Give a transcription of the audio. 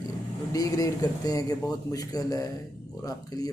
तो डिग्रेड करते हैं कि बहुत मुश्किल है और आपके लिए।